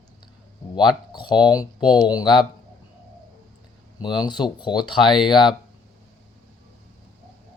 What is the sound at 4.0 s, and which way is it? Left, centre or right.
Speech, centre.